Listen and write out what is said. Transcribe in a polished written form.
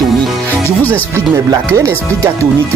Tony. Je vous explique mes blagues. Elle explique à Tony que